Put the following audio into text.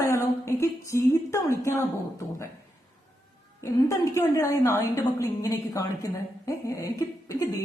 പറയാലോ, എനിക്ക് ചീത്ത വിളിക്കാനാ തോന്നുന്നത്. എന്തെനിക്ക് വേണ്ടിയാണ് ഈ നായിന്റെ മക്കൾ ഇങ്ങനെയൊക്കെ കാണിക്കുന്നത്? എനിക്ക്.